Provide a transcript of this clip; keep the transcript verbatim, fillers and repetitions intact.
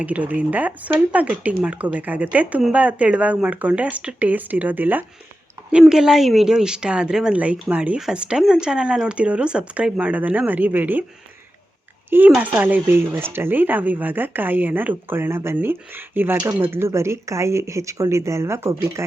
ಆಗಿರೋದ್ರಿಂದ ಸ್ವಲ್ಪ ಗಟ್ಟಿಗೆ ಮಾಡ್ಕೋಬೇಕಾಗತ್ತೆ. ತುಂಬ ತೆಳುವಾಗಿ ಮಾಡಿಕೊಂಡ್ರೆ ಅಷ್ಟು ಟೇಸ್ಟ್ ಇರೋದಿಲ್ಲ. ನಿಮಗೆಲ್ಲ ಈ ವಿಡಿಯೋ ಇಷ್ಟ ಆದರೆ ಒಂದು ಲೈಕ್ ಮಾಡಿ. ಫಸ್ಟ್ ಟೈಮ್ ನನ್ನ ಚಾನಲ್ನ ನೋಡ್ತಿರೋರು ಸಬ್ಸ್ಕ್ರೈಬ್ ಮಾಡೋದನ್ನು ಮರಿಬೇಡಿ. ಈ ಮಸಾಲೆ ಬೇಯುವಷ್ಟರಲ್ಲಿ ನಾವಿವಾಗ ಕಾಯಿಯನ್ನು ರುಬ್ಕೊಳ್ಳೋಣ ಬನ್ನಿ. ಇವಾಗ ಮೊದಲು ಬರೀ ಕಾಯಿ ಹೆಚ್ಕೊಂಡಿದ್ದೆ ಅಲ್ವಾ, ಕೊಬ್ಬರಿಕಾಯಿ.